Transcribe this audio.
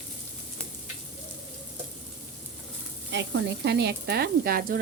এখন এখানে একটা গাজর।